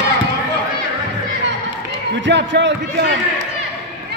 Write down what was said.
Good job, Charlie. Good job.